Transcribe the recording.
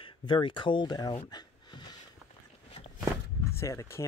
Very cold out. It's at a